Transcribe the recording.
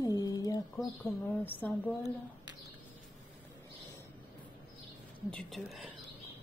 Et il y a quoi comme symbole du 2?